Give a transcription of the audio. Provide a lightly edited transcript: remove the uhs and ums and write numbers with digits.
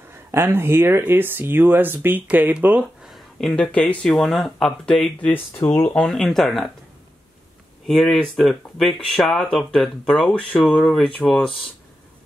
And here is USB cable in the case you want to update this tool on internet. Here is the quick shot of that brochure which was